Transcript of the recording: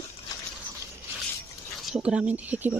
তো গ্রামের দিকে কী।